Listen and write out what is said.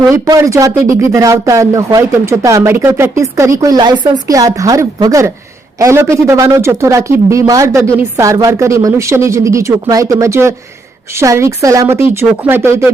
કોઈ પણ જાતની ડિગ્રી ધરાવતા ન હોય તેમ છતાં મેડિકલ પ્રેક્ટિસ કરી કોઈ લાયસન્સ કે આધાર વગર એલોપેથી દવાનો જથ્થો રાખી બીમાર દર્દીઓની સારવાર કરી મનુષ્યની જિંદગી જોખમાય તેમજ શારીરિક સલામતી જોખમાય તે રીતે.